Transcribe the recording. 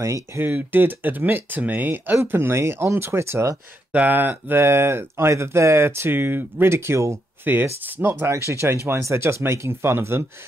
Who did admit to me openly on Twitter that they're either there to ridicule theists, not to actually change minds, they're just making fun of them.